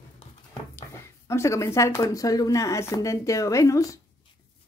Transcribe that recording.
Vamos a comenzar con Sol, Luna, Ascendente o Venus.